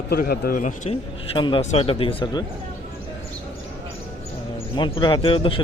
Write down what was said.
ঘাট ধরবে লঞ্চটি সন্ধ্যা 6টার দিকে ছাড়বে। মনপুরা হাতের উদ্দেশ্যে।